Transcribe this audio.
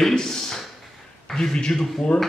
Dividido por